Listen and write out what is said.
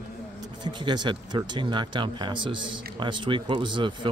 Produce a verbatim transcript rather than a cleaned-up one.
I think you guys had thirteen knockdown passes last week. What was the film?